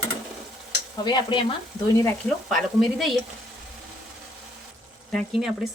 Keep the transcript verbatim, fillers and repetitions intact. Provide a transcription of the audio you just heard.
હવે આપણે એમાં ધોઈને રાખેલો પાલક ઉમેરી દઈએ. ઢાંકીને આપણે.